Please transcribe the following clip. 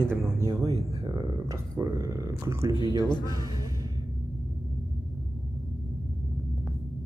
Енді мынау не ғой енді, бірақ күлкілі видео ғой.